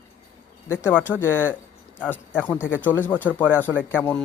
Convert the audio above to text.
দেখতে পাচ্ছ যে এখন থেকে 40 বছর পরে আসলে কেমন।